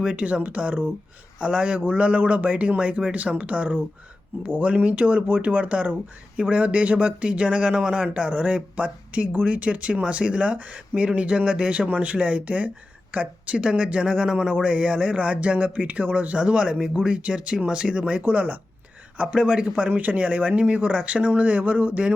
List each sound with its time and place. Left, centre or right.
0.0 s speech: centre
18.2 s speech: right
19.1 s speech: centre